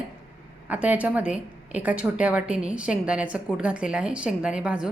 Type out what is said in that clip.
आता याच्यामध्ये एका छोट्या वाटीने शेंगदाण्याचं कूट घातलेलं आहे. शेंगदाणे भाजून.